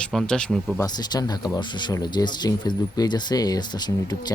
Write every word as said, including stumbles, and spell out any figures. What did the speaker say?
পঞ্চাশ, Mirpur bus stand, Dhaka বারোশো ষোলো। যে string Facebook page আছে, S fashion YouTube.